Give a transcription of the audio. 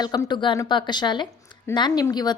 Welcome to Ganu Pakashale. ನಾನು ನಿಮ್ಗೆ ಇವತ್ತು